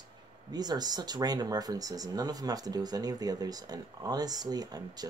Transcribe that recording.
These are such random references, and none of them have to do with any of the others, and honestly, I'm just